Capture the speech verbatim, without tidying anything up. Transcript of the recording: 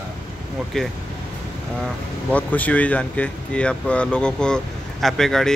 Okay, अ, बहुत खुशी हुई जान के कि आप अ, लोगों को ऐपे गाड़ी।